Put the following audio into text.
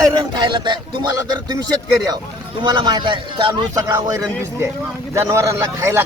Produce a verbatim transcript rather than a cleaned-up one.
वैरण खायला तर तुम्हाला तर तुम्ही शेतकरी आहो, तुम्हाला माहित आहे, चालू सगळा वैरण भिजले, जनावरांना खायला.